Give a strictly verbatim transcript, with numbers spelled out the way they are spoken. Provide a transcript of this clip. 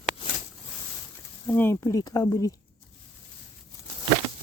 અહીંયા પીડી કાબરી.